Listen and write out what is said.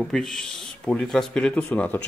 Kupić z pół litra spirytusu na to.